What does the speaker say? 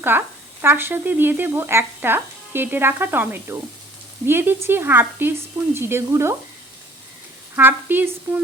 তার সাথে দিয়ে দেব একটা কেটে রাখা টমেটো। দিয়ে দিচ্ছি হাফ টি স্পুন জিরে গুঁড়ো, হাফ টি স্পুন।